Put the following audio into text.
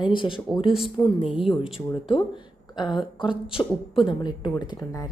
അതിനുശേഷം 1 സ്പൂൺ നെയ്യ് ഒഴിച്ചു കൊടുത്തു. കുറച്ച് ഉപ്പ് നമ്മൾ ഇട്ട് കൊടുത്തിട്ടുണ്ടായിരുന്നു.